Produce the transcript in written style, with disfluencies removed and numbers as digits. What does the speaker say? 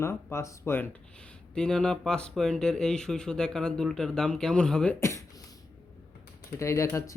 আনা 5 পয়েন্ট। 3 আনা 5 পয়েন্টের এই সুই সুতা কানের দুলটার দাম কেমন হবে সেটাই দেখাচ্ছি।